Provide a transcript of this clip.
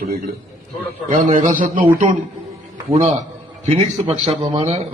इकडे या नैराश्यातनं उठून पुन्हा फिनिक्स पक्षाप्रमाणे.